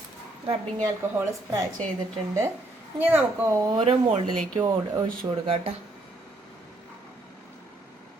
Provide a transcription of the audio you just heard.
Rubbing alcohol spray ചെയ്തിട്ടുണ്ട്. ഇനി നമുക്ക് ഓരോ മോൾഡിലേക്ക് ഒഴിച്ചു കൊടുക്കാം കേട്ടോ.